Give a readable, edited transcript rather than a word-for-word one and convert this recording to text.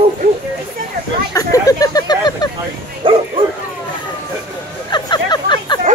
They said they're kite surfing down there. They're kite surfing.